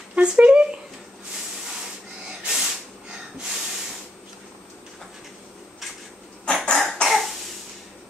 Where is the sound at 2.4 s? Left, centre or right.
Centre.